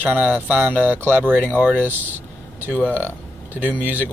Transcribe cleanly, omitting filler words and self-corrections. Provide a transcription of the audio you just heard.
Trying to find collaborating artists to do music.